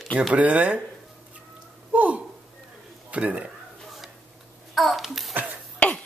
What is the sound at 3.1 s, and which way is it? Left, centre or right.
Speech, right.